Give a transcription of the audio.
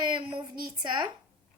Mównicę.